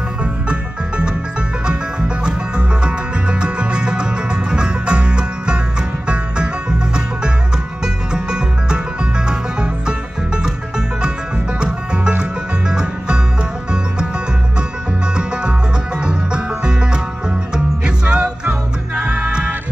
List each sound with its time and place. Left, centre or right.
0.2 s music: centre
7.8 s music: centre
11.6 s music: centre
16.0 s music: centre